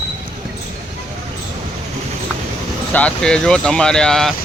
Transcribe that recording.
સાથે જો તમારે આ.